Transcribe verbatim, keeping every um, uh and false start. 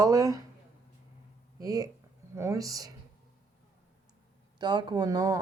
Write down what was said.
І ось так воно.